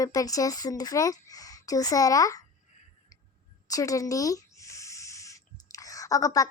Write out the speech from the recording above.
Prepare చేస్తుంది friends. చూసారా? చూడండి, ఒక పక్క.